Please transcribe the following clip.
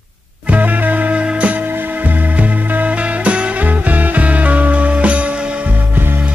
(no speech)